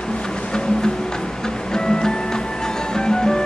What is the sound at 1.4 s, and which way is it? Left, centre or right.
Music, left.